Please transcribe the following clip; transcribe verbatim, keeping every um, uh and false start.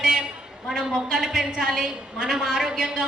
అంటే మనం మొక్కలు పెంచాలి, మనం ఆరోగ్యంగా.